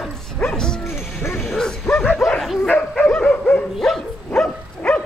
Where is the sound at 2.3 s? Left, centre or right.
Centre.